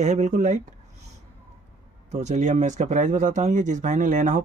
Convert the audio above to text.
है बिल्कुल लाइट। तो चलिए अब मैं इसका प्राइस बताता हूँ। ये जिस भाई ने लेना हो।